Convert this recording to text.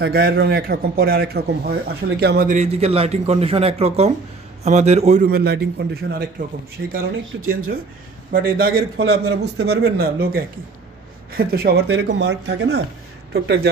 গায়ের রং একরকম, পরে আরেক রকম হয়। আসলে কি আমাদের এইদিকে লাইটিং কন্ডিশন একরকম, আমাদের ওই রুমের লাইটিং কন্ডিশন আরেক রকম, সেই কারণে একটু চেঞ্জ হয়। বাট এই দাগের ফলে আপনারা বুঝতে পারবেন না, লোক একই। তো সবার তো এরকম মার্ক থাকে না টুকটাক।